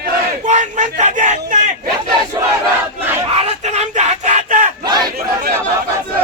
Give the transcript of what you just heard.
कोण म्हणता देत नाही? आरक्षण आमच्या हक्काचं.